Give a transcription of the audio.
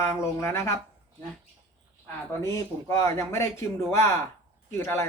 างลงแล้วนะครับนะ ตอนนี้ผมก็ยังไม่ได้ชิมดูว่าจืดอะไร